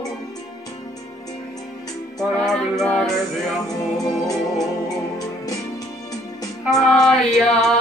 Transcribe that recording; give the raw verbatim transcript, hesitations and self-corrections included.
Para hablar de amor. Ay,